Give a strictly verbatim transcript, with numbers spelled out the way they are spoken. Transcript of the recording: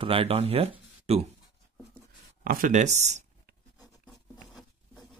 To write down here two. After this,